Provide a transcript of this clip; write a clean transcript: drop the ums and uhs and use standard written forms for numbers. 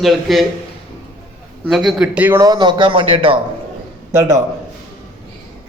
നിങ്ങൾക്ക് കിട്ടിക്കണോ നോക്കാൻ വേണ്ടി കേട്ടോ. കേട്ടോ.